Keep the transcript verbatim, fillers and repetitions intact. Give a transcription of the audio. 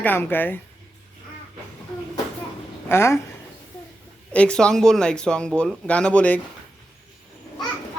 काम काय? आ, एक सॉन्ग बोल ना, एक सॉन्ग बोल, गाणं बोल एक.